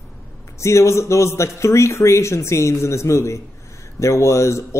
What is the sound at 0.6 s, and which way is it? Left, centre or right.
Speech, left.